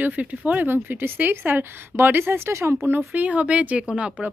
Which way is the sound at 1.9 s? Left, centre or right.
Right.